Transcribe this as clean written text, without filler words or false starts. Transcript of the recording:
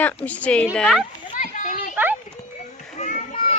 Yapmış Ceylan. Semih bak.